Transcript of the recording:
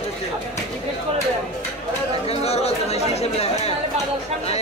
জিজ্ঞেস করে দেন।